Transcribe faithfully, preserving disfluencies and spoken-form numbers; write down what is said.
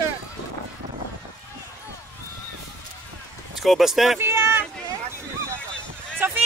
Let's go, Baste. Sophia! Sophia!